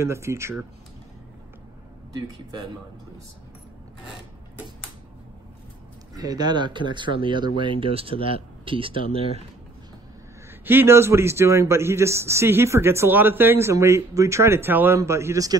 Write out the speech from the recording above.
In the future. Do keep that in mind, please. Okay, that connects around the other way and goes to that piece down there. He knows what he's doing, but he just, see, he forgets a lot of things, and we try to tell him, but he just gets